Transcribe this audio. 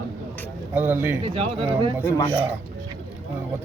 ಅದರಲ್ಲಿ ಮಸೀದಿಯ.